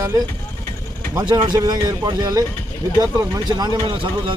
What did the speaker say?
మంచిగా నడిచే విధంగా ఏర్పాటు చేయాలి. విద్యార్థులకు మంచి నాణ్యమైన చదువు.